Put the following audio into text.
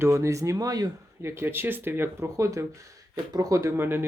Не знімаю, як я чистив, як проходив. Як проходив, в мене не.